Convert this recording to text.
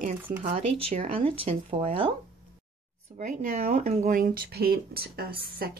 And some holiday cheer on the tinfoil. So right now I'm going to paint a second.